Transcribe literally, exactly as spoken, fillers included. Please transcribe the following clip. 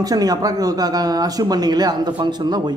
நீங்கள் அப்புறம் அசியூம் பண்ணீங்களே, அந்த ஃபங்க்ஷன் தான் ஒய்.